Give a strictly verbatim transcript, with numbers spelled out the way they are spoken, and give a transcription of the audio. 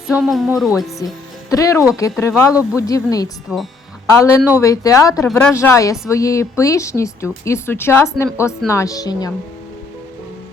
Сьомому році. Три роки тривало будівництво. Але новий театр вражає своєю пишністю і сучасним оснащенням.